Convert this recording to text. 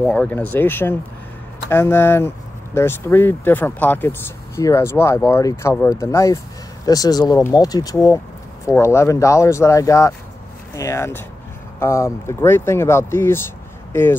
More organization. And then there's three different pockets here as well. I've already covered the knife. This is a little multi-tool for $11 that I got. And the great thing about these is